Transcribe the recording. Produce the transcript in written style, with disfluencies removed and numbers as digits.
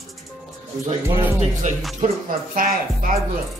It was like one of the things, like you put it on five rooms.